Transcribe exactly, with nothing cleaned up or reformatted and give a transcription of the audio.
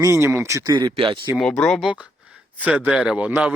Мінімум чотири-п'ять хімобробок. Це дерево на